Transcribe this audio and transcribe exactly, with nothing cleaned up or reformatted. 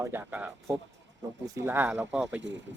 เราอยากอ่าพบหลวงปู่ศิลาเราก็ไปอยู่